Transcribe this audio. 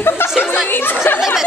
She was like this.